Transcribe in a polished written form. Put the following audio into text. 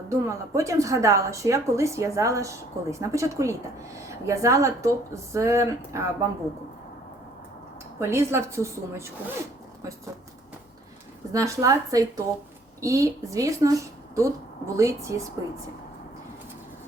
Думала, потім згадала, що я колись в'язала ж, колись, на початку літа, в'язала топ з бамбуку. Полізла в цю сумочку, ось цю. Знайшла цей топ. І, звісно ж, тут були ці спиці.